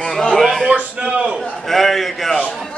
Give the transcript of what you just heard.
We want more snow. There you go.